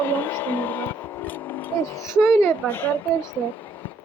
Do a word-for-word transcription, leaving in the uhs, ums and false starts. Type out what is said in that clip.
Avlamıştım orada. Evet, şöyle bak arkadaşlar.